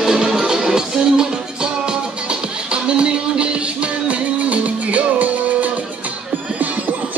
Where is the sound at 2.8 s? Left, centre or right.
Centre.